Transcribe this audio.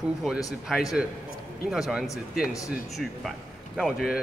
突破，就是拍摄《樱桃小丸子》电视剧版。那我觉得。